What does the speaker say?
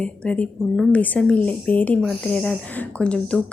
பிரதீப்: ஒண்ணும் விஷமில்லை. பேதி மாத்திரைதான். கொஞ்சம் தூக்கம்.